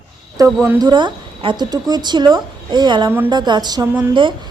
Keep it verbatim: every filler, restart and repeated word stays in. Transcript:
তো বন্ধুরা, এতটুকুই ছিল এই অ্যালামন্ডা গাছ সম্বন্ধে।